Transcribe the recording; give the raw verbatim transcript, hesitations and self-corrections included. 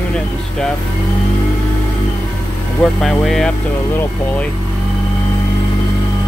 Unit and stuff. I work my way up to the little pulley.